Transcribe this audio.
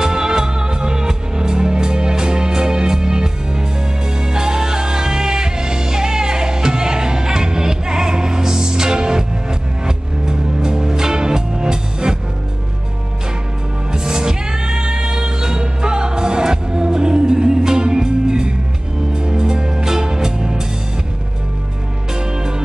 The skies are blue.